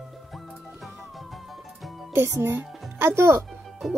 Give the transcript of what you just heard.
ですね。あと、ここ。